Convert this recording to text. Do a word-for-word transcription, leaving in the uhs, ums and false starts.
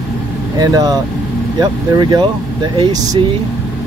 And uh, yep, there we go. The A C.